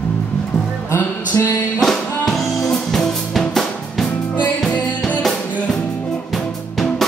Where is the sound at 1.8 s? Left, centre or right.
Centre.